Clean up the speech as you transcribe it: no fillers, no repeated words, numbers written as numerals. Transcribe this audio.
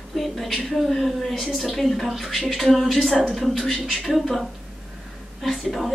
Oui, bah tu peux me laisser s'il te plaît ne pas me toucher. Je te demande juste ça, de pas me toucher. Tu peux ou pas? Merci, bah.